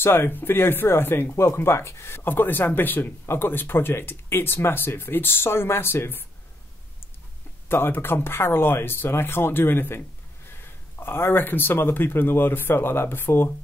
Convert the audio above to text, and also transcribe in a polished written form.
So, video 3, I think. Welcome back. I've got this ambition. I've got this project. It's massive. It's so massive that I become paralysed and I can't do anything. I reckon some other people in the world have felt like that before.